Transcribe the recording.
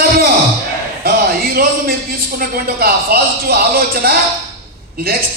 ఈ రోజు మీరు తీసుకున్నటువంటి ఒక పాజిటివ్ ఆలోచన నెక్స్ట్.